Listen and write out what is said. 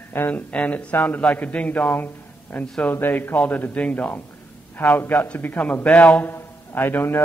And it sounded like a ding-dong, and so they called it a ding-dong. How it got to become a bell, I don't know.